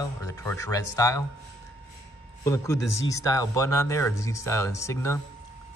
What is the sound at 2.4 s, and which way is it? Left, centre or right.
A man's voice, centre.